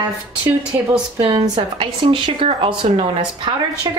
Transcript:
I have 2 tablespoons of icing sugar, also known as powdered sugar.